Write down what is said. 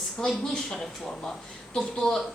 Складніша реформа. Тобто.